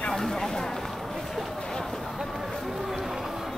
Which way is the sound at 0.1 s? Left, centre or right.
Centre.